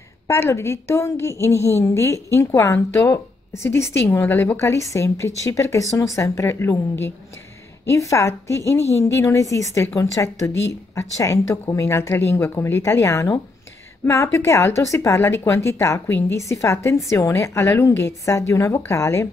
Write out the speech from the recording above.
Parlo di dittonghi in hindi in quanto si distinguono dalle vocali semplici perché sono sempre lunghi. Infatti in hindi non esiste il concetto di accento come in altre lingue come l'italiano, ma più che altro si parla di quantità, quindi si fa attenzione alla lunghezza di una vocale.